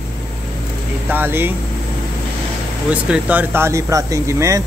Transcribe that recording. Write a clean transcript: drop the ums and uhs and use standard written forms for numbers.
E tá ali. O escritório tá ali para atendimento.